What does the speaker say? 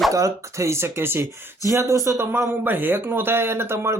નિકાલ થઈ શકે છે. જી હા દોસ્તો, તમારો મોબાઈલ હેક ન થાય અને તમારો.